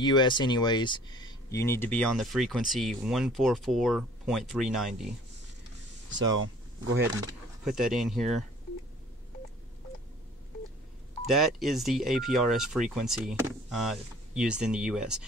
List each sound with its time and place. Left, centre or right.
0.0 s speech: centre
6.2 s speech: right
7.2 s speech: centre
11.2 s speech: centre